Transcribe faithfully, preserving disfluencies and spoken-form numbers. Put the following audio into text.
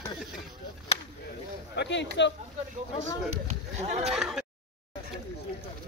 Okay, so.